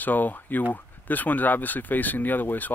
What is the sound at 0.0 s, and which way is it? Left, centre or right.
Speech, left.